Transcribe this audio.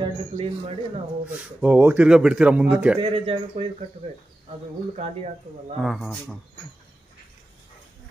Clean ಮಾಡಿ ನಾವು ಹೋಗ್ಬೇಕು. ಓ, ಹೋಗಿ ತಿರ್ಗಾ ಬಿಡ್ತೀರಾ ಮುಂದಕ್ಕೆ? ಬೇರೆ ಜಾಗಕ್ಕೆ ಒಯ್ದು ಕಟ್ಟಬೇಕು, ಅದು ಹುಲ್ಲು ಖಾಲಿ ಆಗ್ತದಲ್ಲ. ಹಾಂ ಹಾಂ ಹಾಂ.